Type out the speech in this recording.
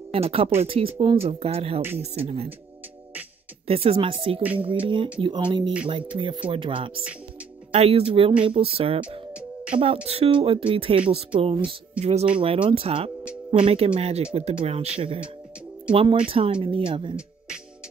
And a couple of teaspoons of God Help Me cinnamon. This is my secret ingredient. You only need like 3 or 4 drops. I used real maple syrup, about 2 or 3 tablespoons drizzled right on top. We're making magic with the brown sugar. One more time in the oven.